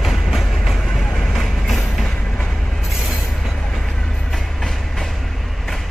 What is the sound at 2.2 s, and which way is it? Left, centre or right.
Train, left.